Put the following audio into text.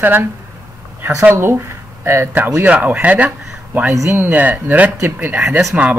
مثلا حصل له تعويره أو حاجة، وعايزين نرتب الأحداث مع.